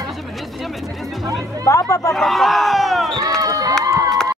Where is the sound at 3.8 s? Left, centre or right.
Right.